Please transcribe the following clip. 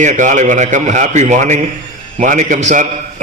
காலை வணக்கம். Happy morning Manickam sir.